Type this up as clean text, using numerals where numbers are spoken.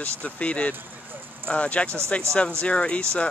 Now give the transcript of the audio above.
Just defeated Jackson State 7-0. Issa,